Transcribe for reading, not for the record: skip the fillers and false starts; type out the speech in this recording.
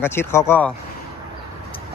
กระชิดเขาก็